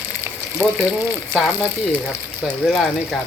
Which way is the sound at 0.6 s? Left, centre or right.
Centre.